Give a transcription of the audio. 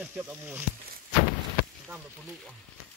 Tiếp là mùi. Tam là phụ.